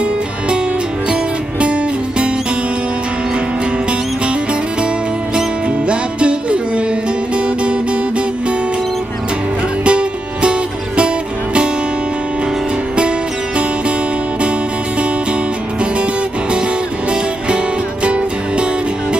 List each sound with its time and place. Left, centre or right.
5.9 s music: right
9.8 s music: right
18.0 s music: right